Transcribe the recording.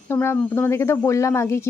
তোমাদেরকে তো বললাম আগে।